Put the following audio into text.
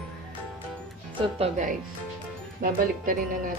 So, to guys. Babaliktarin na natin.